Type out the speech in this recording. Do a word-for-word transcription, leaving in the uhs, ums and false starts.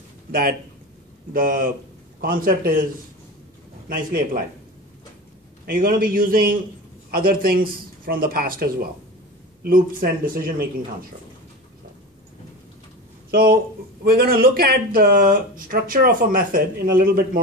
That the concept is nicely applied. And you're gonna be using other things from the past as well, loops and decision-making construct. So we're gonna look at the structure of a method in a little bit more.